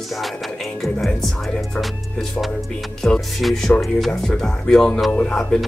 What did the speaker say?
That anger that inside him from his father being killed. A few short years after that, we all know what happened.